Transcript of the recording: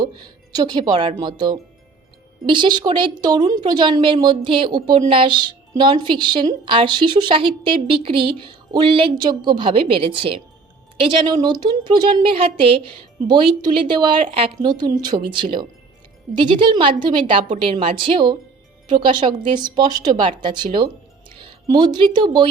চোখে পড়ার মতো। বিশেষ করে তরুণ প্রজন্মের মধ্যে উপন্যাস, নন ফিকশন আর শিশু সাহিত্যের বিক্রি উল্লেখযোগ্যভাবে বেড়েছে। এ যেন নতুন প্রজন্মের হাতে বই তুলে দেওয়ার এক নতুন ছবি ছিল। ডিজিটাল মাধ্যমে দাপটের মাঝেও প্রকাশকদের স্পষ্ট বার্তা ছিল, মুদ্রিত বই।